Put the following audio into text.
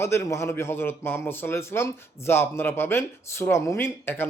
আমাদের মহানবী হযরত মুহাম্মদ সাল্লাল্লাহু আলাইহি ওয়াসাল্লাম, যা আপনারা পাবেন সূরা মুমিন।